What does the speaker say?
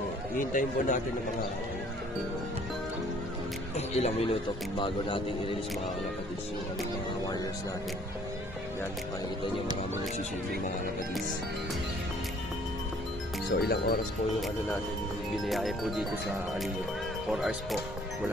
Hihintayin po natin ng mga ilang minuto bago natin i-release, mga kalapatids, yung mga warriors natin. Yan, makikita nyo marami nagsiswimming, mga kalapatids. So ilang oras po yung ano natin, yung biniyaya po dito sa Aliw. 4 hours po.